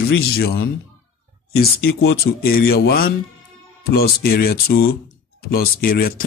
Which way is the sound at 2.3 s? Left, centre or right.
Left.